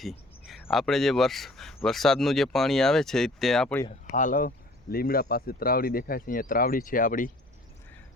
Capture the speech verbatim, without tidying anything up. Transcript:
આપણે જે વર્ષ વરસાદનું જે પાણી આવે છે તે આપણી હાલ લીમડા પાસે ત્રાવડી દેખાય છે. અહીંયા ત્રાવડી છે આપણી.